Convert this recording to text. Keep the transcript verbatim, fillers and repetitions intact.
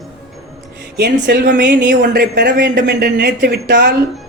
என் செல்வமே, நீ ஒன்றை பெற வேண்டும் என்று நினைத்துவிட்டால்.